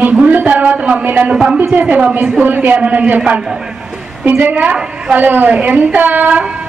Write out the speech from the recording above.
గుళ్ళు తర్వాత మమ్మీ నన్ను పంపించేసే మమ్మీ స్కూల్కి అని చెప్పంటారు. నిజంగా వాళ్ళు ఎంత